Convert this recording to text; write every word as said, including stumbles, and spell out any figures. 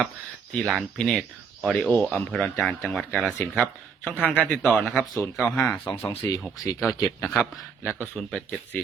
ที่ร้านพิเนตออดิโออำเภอดอนจานจังหวัดกาฬสินธุ์ครับ ช่องทางการติดต่อนะครับ ศูนย์ เก้า ห้า สอง สอง สี่ หก สี่ เก้า เจ็ด นะครับ และก็ ศูนย์ แปด เจ็ด สี่